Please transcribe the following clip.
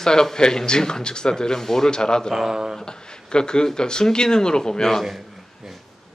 건축사협회 인증 건축사들은 뭐를 잘하더라. 그러니까 순기능으로 보면 네네. 네.